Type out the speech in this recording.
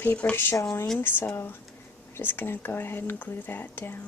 Paper showing, so I'm just going to go ahead and glue that down.